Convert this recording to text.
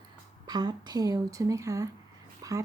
พาสเทลใช่ไหมคะ พา